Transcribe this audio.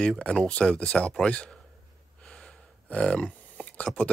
And also the sale price. So I put